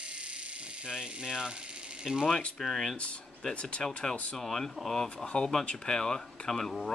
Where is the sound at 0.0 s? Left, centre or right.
Right.